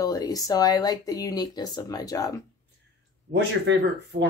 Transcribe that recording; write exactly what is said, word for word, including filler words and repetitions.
So I like the uniqueness of my job. What's your favorite form?